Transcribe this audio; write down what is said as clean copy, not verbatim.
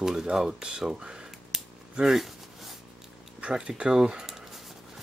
Pull it out. So very practical.